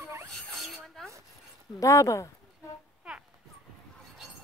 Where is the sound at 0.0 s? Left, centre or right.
Right.